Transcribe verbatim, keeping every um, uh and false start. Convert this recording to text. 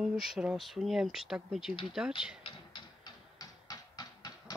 Już rosły. Nie wiem, czy tak będzie widać.